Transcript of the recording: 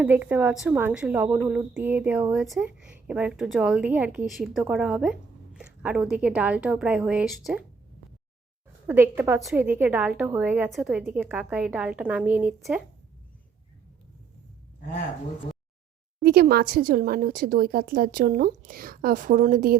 দেখতে পাচ্ছ মাংসে লবণ হলুদ দিয়ে দেওয়া হয়েছে। এবার একটু জল দিয়ে আর কি সিদ্ধ করা হবে। আর ওদিকে ডালটাও প্রায় হয়ে এসছে। তো দেখতে পাচ্ছ এদিকে ডালটা হয়ে গেছে। তো এদিকে কাকা এই ডালটা নামিয়ে নিচ্ছে। হ্যাঁ। এদিকে মাছের ঝোল মানে হচ্ছে দই কাতলার জন্য ফোড়নে দিয়ে।